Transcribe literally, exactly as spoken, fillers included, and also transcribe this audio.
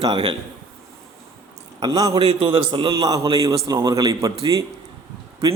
அல்லாஹுடைய தூதர் ஸல்லல்லாஹு அலைஹி வஸல்லம் அவர்களை பற்றி.